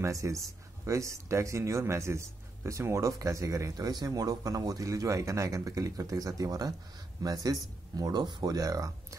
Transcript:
Message. तो इस text in your message, तो इसे मोड ऑफ कैसे करें? तो इसे मोड ऑफ करना बहुत ही जो आइकन है, आइकन पे क्लिक करते के साथ ही हमारा message mode of हो जाएगा।